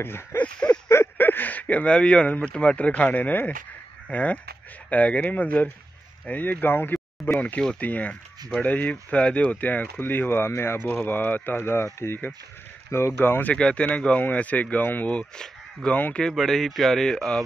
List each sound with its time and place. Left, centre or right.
0.0 s speech: left
0.6 s a sound: left
1.1 s a sound: left
1.9 s speech: left
7.3 s speech: left
11.1 s speech: left
13.2 s speech: left
13.6 s speech: left
15.0 s speech: left
16.3 s speech: centre